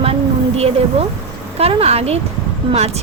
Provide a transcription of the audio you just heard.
নুন দিয়ে দেব, কারণ আগে মাছ।